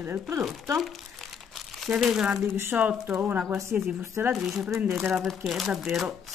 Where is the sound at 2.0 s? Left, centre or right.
Centre.